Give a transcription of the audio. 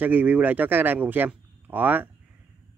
Sẽ review lại cho các anh em cùng xem. Đó.